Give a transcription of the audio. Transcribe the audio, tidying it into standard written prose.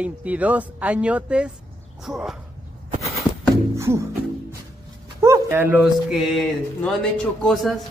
22 añotes. A los que no han hecho cosas.